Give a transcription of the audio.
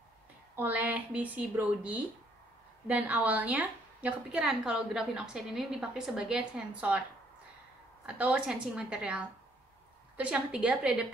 Oleh B.C. Brody, dan awalnya nggak kepikiran kalau graphene oxide ini dipakai sebagai sensor atau sensing material. Terus yang ketiga, periode.